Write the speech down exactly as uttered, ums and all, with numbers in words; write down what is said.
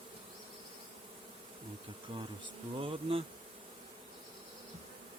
Отака розплодна.